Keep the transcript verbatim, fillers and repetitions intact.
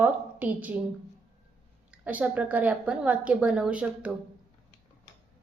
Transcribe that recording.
Teaching. अशा प्रकारे आपण वाक्य बनवू शकतो.